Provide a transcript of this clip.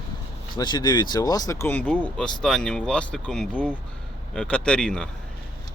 Значить, дивіться, останнім власником був Катаріна.